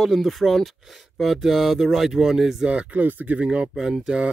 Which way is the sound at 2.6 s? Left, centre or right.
Right.